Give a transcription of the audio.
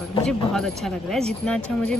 मुझे बहुत अच्छा लग रहा है, जितना अच्छा मुझे।